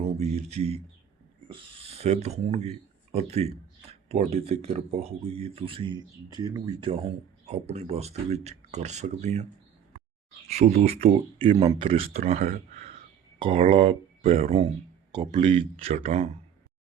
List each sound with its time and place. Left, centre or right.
0.0 s a sound: right
1.5 s speech: right
10.5 s speech: right
11.5 s speech: centre
11.8 s speech: right